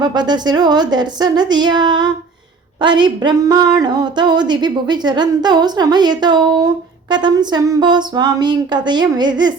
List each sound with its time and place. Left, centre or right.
0.0 s speech: centre